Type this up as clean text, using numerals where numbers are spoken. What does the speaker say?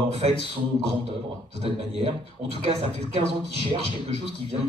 En fait son grand œuvre, de cette manière. En tout cas, ça fait 15 ans qu'il cherche quelque chose qui vient.